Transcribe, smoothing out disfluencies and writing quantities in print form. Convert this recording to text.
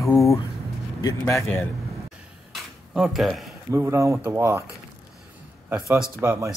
Getting back at it. Okay, moving on with the walk. I fussed about my